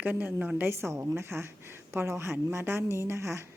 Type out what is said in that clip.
ก็นอนได้สองนะคะ พอเราหันมาด้านนี้นะคะ